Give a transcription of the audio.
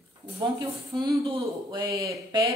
O bom é que o fundo é